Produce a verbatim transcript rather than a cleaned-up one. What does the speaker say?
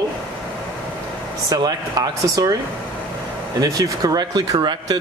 Select accessory, and if you've correctly corrected